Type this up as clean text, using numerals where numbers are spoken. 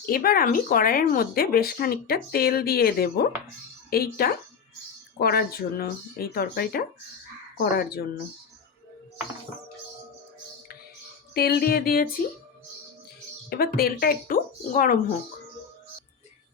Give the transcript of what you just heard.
এবার আমি কড়াইয়ের মধ্যে বেশ খানিকটা তেল দিয়ে দেব এইটা করার জন্য, এই তরকারিটা করার জন্য। তেল দিয়ে দিয়েছি। এবার তেলটা একটু গরম হোক।